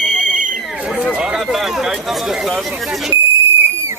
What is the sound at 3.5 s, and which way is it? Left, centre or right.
Whistle, right.